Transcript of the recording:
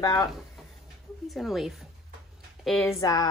About, he's gonna leave, is